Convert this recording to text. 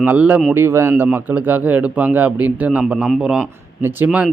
நல்ல முடிவை இந்த மக்களுக்காக எடுப்பாங்க அப்படின்ட்டு நம்ம நம்புகிறோம். நிச்சயமாக.